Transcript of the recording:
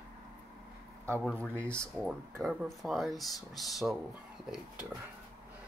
I will release all Gerber files or so later.